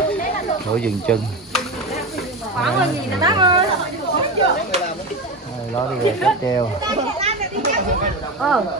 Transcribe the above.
Chỗ dừng chân. Đó đi về cáp treo.